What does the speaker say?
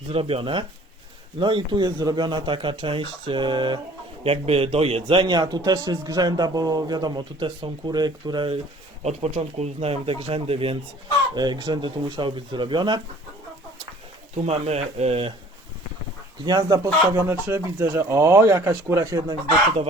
Zrobione. No i tu jest zrobiona taka część jakby do jedzenia. Tu też jest grzęda, bo wiadomo, tu też są kury, które od początku znają te grzędy, więc grzędy tu musiały być zrobione. Tu mamy gniazda postawione trzy. Widzę, że o, jakaś kura się jednak zdecydowała.